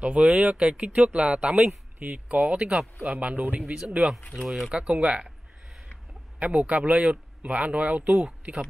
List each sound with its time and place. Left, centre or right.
0.0 s speech: right
3.7 s speech: centre
4.3 s speech: centre
4.6 s speech: right
6.4 s speech: right